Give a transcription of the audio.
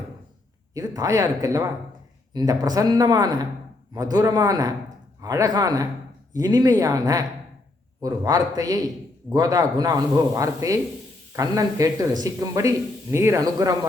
இது தாயாருக்கு அல்லவா? இந்த பிரசன்னமான மதுரமான அழகான இனிமையான ஒரு வார்த்தையை, கோதா குண அனுபவ வார்த்தையை கண்ணன் கேட்டு ரசிக்கும்படி நீர் அனுகிரகம்.